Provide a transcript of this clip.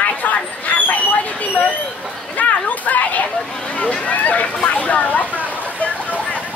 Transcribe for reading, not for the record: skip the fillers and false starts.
ថនអាបែមួយនេះទីមើលណាលូពេនេះបាយយក។